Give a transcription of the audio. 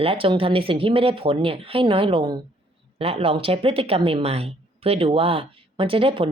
และจงทำในสิ่งที่ไม่ได้ผลเนี่ยให้น้อยลง และลองใช้พฤติกรรมใหม่ๆ เพื่อดูว่ามันจะได้ผล